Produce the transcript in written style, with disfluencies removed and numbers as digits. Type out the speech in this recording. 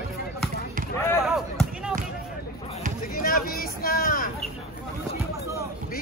Sige na, bihis na!